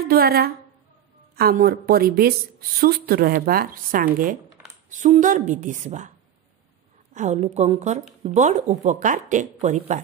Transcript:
ଦ୍ୱାରା ଆମର୍ ପରିବେଶ ସୁସ୍ଥ ରହେବାର୍ ସାଙ୍ଗେ ସୁନ୍ଦର ବି ଦିଶବା ଆଉ ଲୋକଙ୍କର ବଡ଼ ଉପକାରଟେ କରିପାରବା।